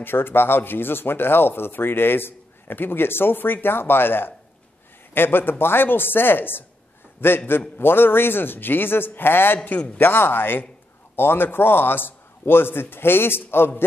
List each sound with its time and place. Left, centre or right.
0.0 s speech: left